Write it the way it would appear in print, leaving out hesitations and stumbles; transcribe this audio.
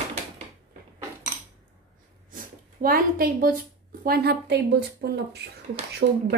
1/2 tablespoon of sugar.